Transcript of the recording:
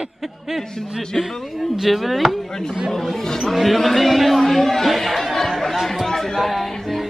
Jubilee? Jubilee.